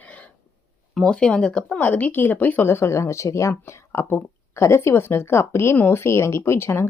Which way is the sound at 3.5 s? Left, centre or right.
Left.